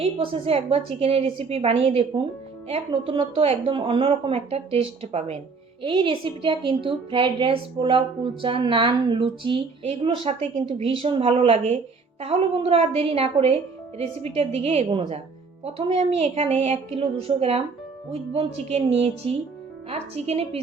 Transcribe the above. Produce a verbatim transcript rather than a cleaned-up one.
এই প্রসেসে একবার চিকেনের রেসিপি বানিয়ে দেখুন, এক নতুনত্ব একদম অন্যরকম একটা টেস্ট পাবেন। এই রেসিপিটা কিন্তু ফ্রাইড রাইস, পোলাও, কুলচা, নান, লুচি এগুলোর সাথে কিন্তু ভীষণ ভালো লাগে। তাহলে বন্ধুরা আর দেরি না করে রেসিপিটার দিকে এগোনো যাক। প্রথমে আমি এখানে এক কিলো দুশো গ্রাম উইথ বোন চিকেন নিয়েছি। আর চিকেনের।